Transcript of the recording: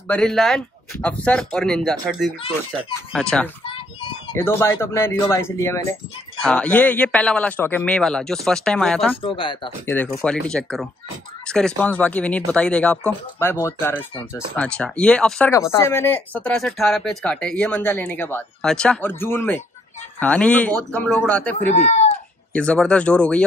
Burrill line, अफसर और Ninja third degree torture. अच्छा, ये दो भाई तो अपने रियो भाई से लिए मैंने। हाँ, ये पहला वाला स्टॉक है, मई वाला, जो फर्स्ट टाइम आया था। स्टॉक आया था। ये देखो क्वालिटी चेक करो, इसका रिस्पांस बाकी विनीत बता ही देगा आपको। भाई बहुत प्यारा रिस्पॉन्स है इसका। अच्छा, ये अफसर का बता। इससे मैंने 17 से 18 पेज काटे ये मंजा लेने के बाद। अच्छा। और जून में। हाँ नहीं, बहुत कम लोग उड़ाते फिर भी। ये जबरदस्त डोर हो गई है।